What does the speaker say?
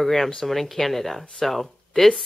Someone in Canada. So this